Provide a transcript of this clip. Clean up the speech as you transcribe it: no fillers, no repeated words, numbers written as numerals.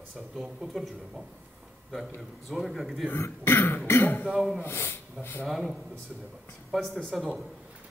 Sad to potvrđujemo. Dakle, zove ga gdje? U vremenu lockdowna na hranu da se ne baci. Pazite sad ovo.